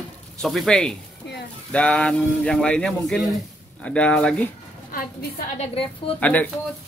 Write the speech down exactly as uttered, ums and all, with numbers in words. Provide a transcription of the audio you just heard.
ShopeePay. Ya. Dan yang lainnya mungkin ada lagi? Bisa ada GrabFood, Ada GoFood.